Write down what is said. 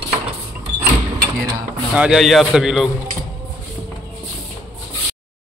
ये रहा अपना ऑफिस। आ जाइए आप सभी लोग।